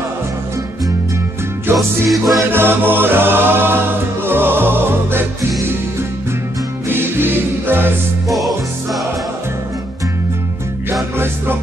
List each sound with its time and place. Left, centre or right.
1.8 s music: centre
2.5 s music: right
6.9 s music: right
8.3 s music: centre